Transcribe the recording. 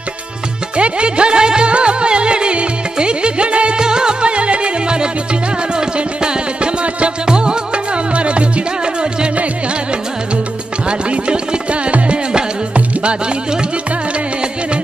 एक घड़ाई तो पयलड़ी, एक घड़ाई तो पयलड़ी, मारे बिछड़ा रो झनकार छमा छम ओ मारे बिछड़ा रो झनकार मारू आली जो चितारे मारू बादी जो चितारे।